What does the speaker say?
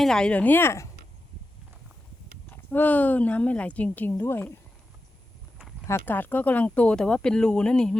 ไม่ไหลเหรอเนี่ย เออ น้ำไม่ไหลจริง ๆ ด้วย ผักกาดก็กำลังโตแต่ว่าเป็นรูนะนี่